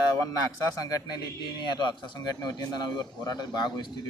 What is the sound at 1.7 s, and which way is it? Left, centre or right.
Speech, left.